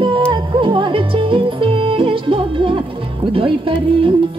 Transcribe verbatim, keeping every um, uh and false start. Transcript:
Cu arginți ești bogat, cu doi părinți.